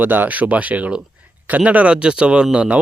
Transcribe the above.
ಶುಭಾಶಯಗಳು. ಕನ್ನಡ ರಾಜ್ಯೋತ್ಸವವನ್ನು.